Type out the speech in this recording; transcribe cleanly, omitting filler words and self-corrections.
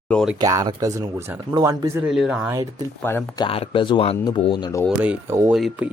ഓരോ ക്യാരക്ടേഴ്സിനെ കുറിച്ചാണ്. നമ്മൾ വൺ പീസിൽ ഒരു 1000-ൽ പരം ക്യാരക്ടേഴ്സ് വന്ന് പോകുന്നുണ്ട്. ഓരോ ഇപ്പോൾ.